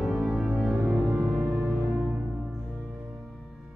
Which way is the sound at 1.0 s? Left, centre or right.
Centre.